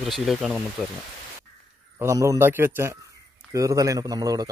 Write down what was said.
കൃഷിയിലേക്കാണ് നമ്മൾ തരുന്നത്. അപ്പോൾ നമ്മൾ ഉണ്ടാക്കി വെച്ച കേറുതലയാണ് ഇപ്പോൾ നമ്മളിവിടെ.